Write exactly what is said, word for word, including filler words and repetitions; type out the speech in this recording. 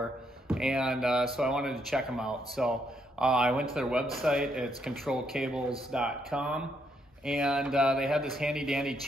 And uh, so I wanted to check them out. So uh, I went to their website. It's control cables dot com, and uh, they had this handy dandy